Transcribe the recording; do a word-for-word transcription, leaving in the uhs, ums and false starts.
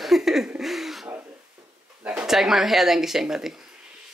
Zeig mal her dein Geschenk, Patrick.